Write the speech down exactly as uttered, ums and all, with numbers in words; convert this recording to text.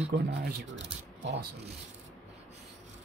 Puukko knives are awesome.